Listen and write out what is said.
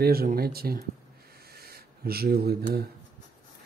Режем эти жилы, да.